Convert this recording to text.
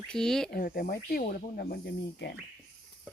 พี เออแต่ไม้ติ้วอะไรพวกนั้นมันจะมีแก่น